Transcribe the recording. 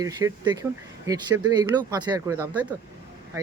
Shade দেখুন, head shape দেখুন, এগুলোও 5000 করে দাম, তাই তো?